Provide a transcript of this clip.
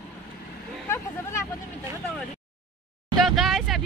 ꯈꯔ ꯐꯖꯕ ꯂꯥꯛꯄ ꯅꯨꯃꯤꯠꯇꯒ ꯇꯧꯔꯗꯤ। तो गाइस, अभी।